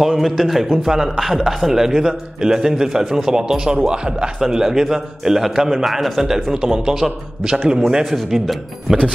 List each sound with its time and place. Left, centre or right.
0.0 s a man's voice: centre; by 7.8 s right
7.8 s a man's voice: centre